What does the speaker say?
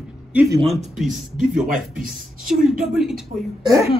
If you want peace, give your wife peace. She will double it for you. Eh?